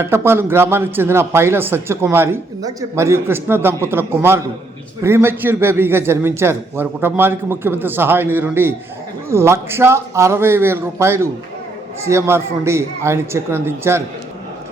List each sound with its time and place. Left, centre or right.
0.0 s a man's voice: centre